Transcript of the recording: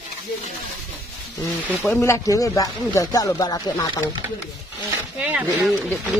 Kerupuknya milih dhewe, Mbak. Ku mendadak lho, Mbak, lagi mateng. Oke. Ndek.